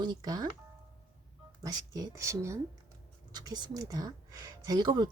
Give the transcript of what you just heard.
좋으니까 맛있게 드시면 좋겠습니다. 자, 읽어볼게요.